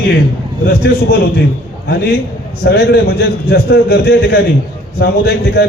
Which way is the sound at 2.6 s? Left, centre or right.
Left.